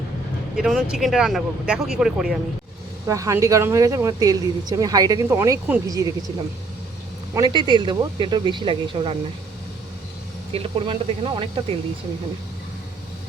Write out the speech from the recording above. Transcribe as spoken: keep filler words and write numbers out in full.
যেটা মতন চিকেনটা রান্না করবো। দেখো কী করে করি আমি। এবার হান্ডি গরম হয়ে গেছে, ওখানে তেল দিয়ে দিচ্ছি। আমি হাঁড়িটা কিন্তু অনেকক্ষণ ভিজিয়ে রেখেছিলাম, অনেকটাই তেল দেবো, তেলটাও বেশি লাগে এইসব রান্নায়। তেলটার পরিমাণটা দেখে নাও, অনেকটা তেল দিয়েছি আমি এখানে।